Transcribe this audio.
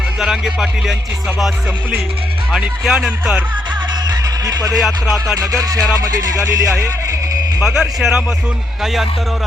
जरांगे पाटील यांची सभा संपली आणि त्यानंतर ही पदयात्रा आता नगर शहरामध्ये निघालेली आहे. नगर शहरापासून काही अंतरावर.